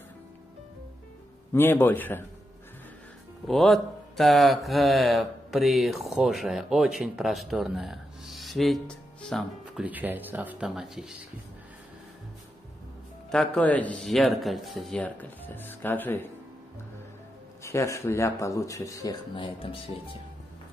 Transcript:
Не больше. Вот такая прихожая, очень просторная. Свет сам включается автоматически. Такое зеркальце, зеркальце. Скажи, чья шляпа лучше всех на этом свете?